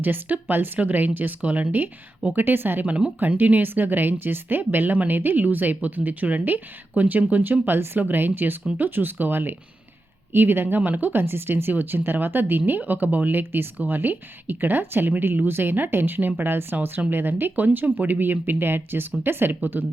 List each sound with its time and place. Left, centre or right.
0.0 s speech: right
2.8 s speech: right
3.2 s speech: right
13.4 s speech: right